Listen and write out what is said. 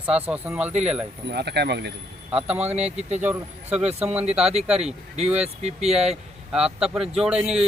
असं आश्वासन मला दिलेलं आहे. मग आता काय मागणी आहे तुमची? आता मागणी आहे की त्याच्यावर सगळे संबंधित अधिकारी, DOS, PPI, आत्तापर्यंत जेवढे.